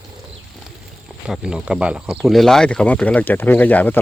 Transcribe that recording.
พาพี่น้องกลับบ้านแล้วขอบคุณหลายๆที่เข้ามาเป็นกำลังใจทำให้ขยายมาต